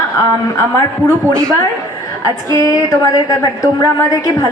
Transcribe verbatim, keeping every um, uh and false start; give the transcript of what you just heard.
আম- আমার পুরো পরিবার আজকে তোমাদের, তোমরা আমাদেরকে ভালো।